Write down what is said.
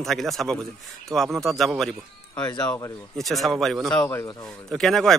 থাকিলে চাব খোজে, তো আপোনাৰ তাত যাব পাৰিব? হয়, যাব পাৰিব। নিশ্চয় চাব পাৰিব ন? চাব পাৰিব, চাব পাৰিব। তো কেনেকৈ?